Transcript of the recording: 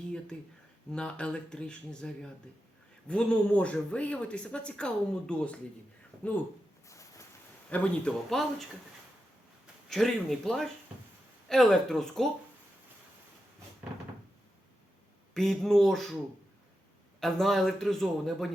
Діяти на електричні заряди. Воно може виявитися на цікавому досліді. Ну, ебонітова паличка, чарівний плащ, електроскоп. Підношу наелектризовану.